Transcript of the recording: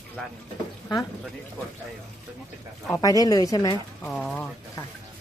ลั่น ฮะ ตัวนี้กดไอ้ตัวนี้เป็นแบบ ออกไปได้เลยใช่ไหมอ๋อค่ะ